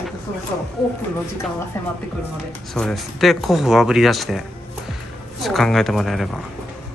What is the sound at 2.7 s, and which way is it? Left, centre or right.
Speech, centre.